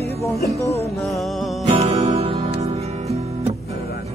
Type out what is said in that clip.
বন্দনা।